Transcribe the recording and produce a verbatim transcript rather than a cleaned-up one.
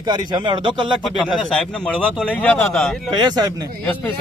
અધિકારી છે. અમે અડધો કલાકથી બેઠા છે. તમને સાહેબને મળવા તો લઈ જતા હતા. કયા સાહેબને? એસપી.